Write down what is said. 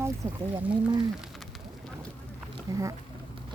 ล้สุกแต่ยังไม่มาก นะฮะ